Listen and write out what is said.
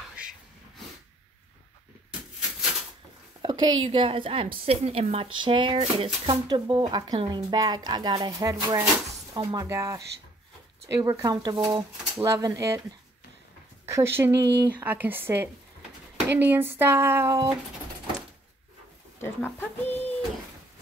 Okay, you guys, I am sitting in my chair. It is comfortable. I can lean back. I got a headrest. Oh my gosh. It's uber comfortable. Loving it. Cushiony. I can sit Indian style. There's my puppy.